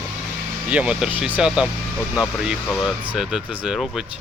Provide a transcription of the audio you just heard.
Є 1,60 м, одна приїхала, це ДТЗ робить.